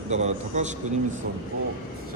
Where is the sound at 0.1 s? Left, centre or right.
Right.